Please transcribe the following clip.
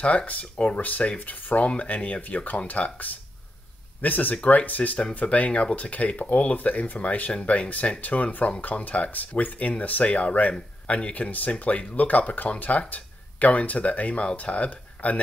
Contacts or received from any of your contacts. This is a great system for being able to keep all of the information being sent to and from contacts within the CRM, and you can simply look up a contact, go into the email tab, and